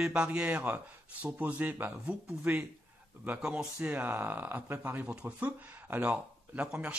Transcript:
Les barrières sont posées, vous pouvez commencer à préparer votre feu. Alors, la première